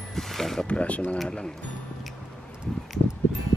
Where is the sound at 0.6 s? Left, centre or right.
Left.